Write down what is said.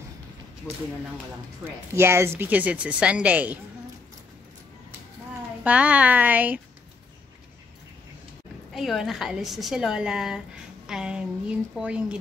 Buti na lang walang prep. Yes, because it's a Sunday. Bye. Bye! Ayun, nakaalis na si Lola. And yun po yung